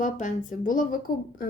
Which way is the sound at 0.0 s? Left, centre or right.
Left.